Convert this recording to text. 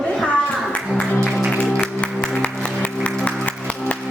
ด้วยค่ะ